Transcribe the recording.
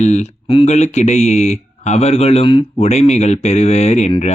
உங்களுக்கிடையே அவர்களும் உடைமைகள் பெறுவர் என்றார்.